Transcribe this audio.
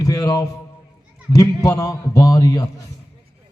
Favor of Dimpana Warriors.